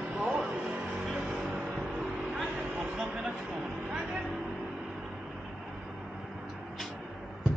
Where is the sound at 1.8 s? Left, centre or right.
Centre.